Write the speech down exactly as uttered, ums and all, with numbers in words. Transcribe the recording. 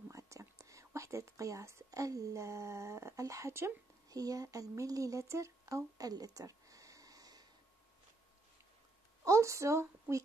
المادة. وحدة قياس الحجم هي الملي لتر أو اللتر. Also we.